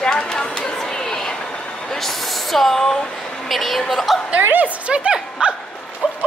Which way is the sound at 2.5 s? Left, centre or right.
Centre.